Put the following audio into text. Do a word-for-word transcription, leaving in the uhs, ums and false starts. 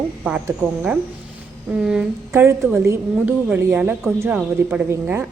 பார்த்துக்கோங்க. கழுத்து வலி, முதுகு வலியால் கொஞ்சம் அவதிப்படுவீங்க.